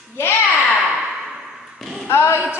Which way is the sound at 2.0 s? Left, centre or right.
Left.